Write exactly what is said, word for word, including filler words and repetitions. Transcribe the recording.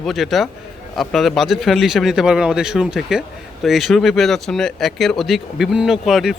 যেটা আপনাদের budget friendly হিসেবে নিতে পারবেন আমাদের শোরুম থেকে। তো এই শোরুমে পেয়ে যাচ্ছেন একের অধিক বিভিন্ন কোয়ালিটির।